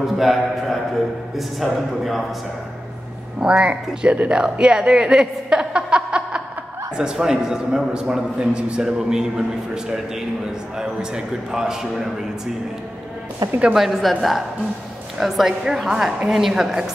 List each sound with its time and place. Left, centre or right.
0.0 s speech: centre
3.3 s speech: centre
10.8 s speech: centre
13.4 s speech: right
13.7 s speech: centre